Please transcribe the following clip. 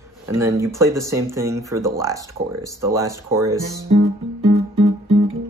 And then you play the same thing for the last chorus. The last chorus.